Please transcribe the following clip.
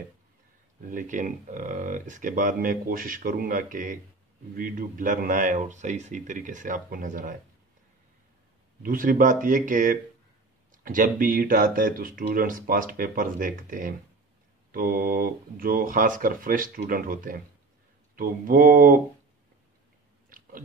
लेकिन इसके बाद मैं कोशिश करूँगा कि वीडियो ब्लर ना आए और सही सही तरीके से आपको नज़र आए। दूसरी बात ये कि जब भी ईटा आता है तो students past papers देखते हैं, तो जो ख़ासकर फ्रेश स्टूडेंट होते हैं तो वो।